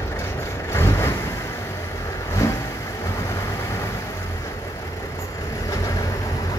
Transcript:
(no speech)